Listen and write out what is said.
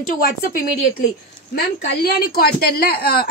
To WhatsApp immediately, ma'am. Kalyani காட்டன்ல.